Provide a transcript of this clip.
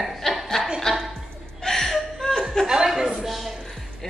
I like this side.